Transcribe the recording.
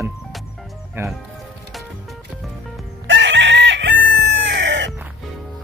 Yan.